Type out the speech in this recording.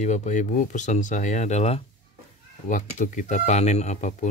Bapak Ibu, pesan saya adalah waktu kita panen apapun.